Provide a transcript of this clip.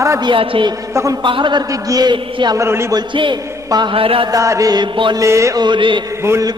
দিয়ে আছে। তখন পাহারাদারকে গিয়ে সে আল্লাহর ওলি বলছে, পাহারাদারে বলে ওরে ভুল।